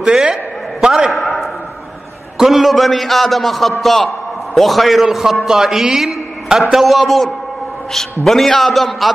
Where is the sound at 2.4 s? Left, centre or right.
Centre.